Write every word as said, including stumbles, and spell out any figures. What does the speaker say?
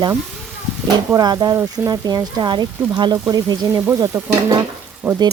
এরপর আদা, রসুন আর পেঁয়াজটা আরেকটু ভালো করে ভেজে নেব যতক্ষণ না ওদের।